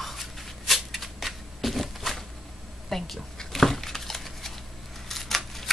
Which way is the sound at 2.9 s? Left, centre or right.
Centre.